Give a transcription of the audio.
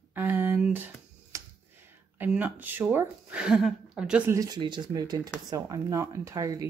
And I'm not sure. I've just literally just moved into it, so I'm not entirely